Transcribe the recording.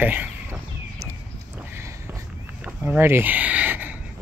Okay. Alrighty.